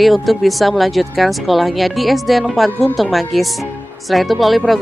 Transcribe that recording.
Untuk bisa melanjutkan sekolahnya di SDN 4 Guntung Manggis. Selain itu, melalui program